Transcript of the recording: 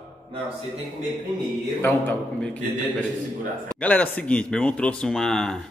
Não, você tem que comer primeiro. Então tá, vou comer aqui. Deixa eu segurar. Galera, é o seguinte, meu irmão trouxe uma.